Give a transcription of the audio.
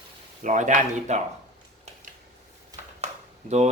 ร้อยด้านนี้ต่อ โด